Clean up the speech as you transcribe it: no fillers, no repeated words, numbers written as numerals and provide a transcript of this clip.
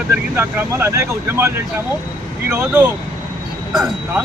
జరిగింది. ఆ క్రమంలో అనేక ఉద్యమాలు చేశాము. ఈరోజు.